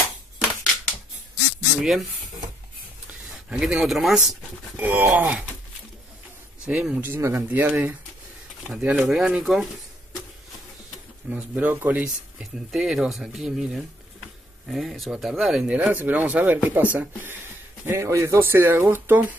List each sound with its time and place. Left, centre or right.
1.8 s speech: centre
3.1 s speech: centre
4.7 s speech: right
6.6 s speech: centre
7.0 s speech: right
7.4 s speech: centre
11.2 s speech: centre
12.7 s speech: centre
15.7 s speech: centre
17.8 s speech: right